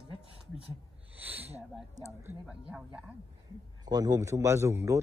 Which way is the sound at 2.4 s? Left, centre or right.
Centre.